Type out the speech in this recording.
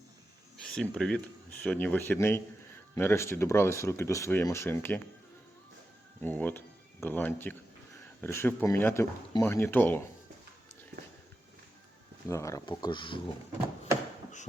Всім привіт! Сьогодні вихідний. Нарешті добрались руки до своєї машинки. От, Галантік. Рішив поміняти магнітолу. Зараз покажу, що.